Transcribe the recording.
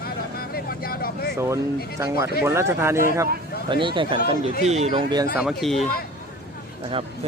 โซนจังหวัดอุบลราชธานีครับ ตอนนี้แข่งขันกันอยู่ที่โรงเรียนสามัคคี นะครับ